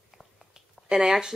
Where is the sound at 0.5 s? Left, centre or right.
Centre.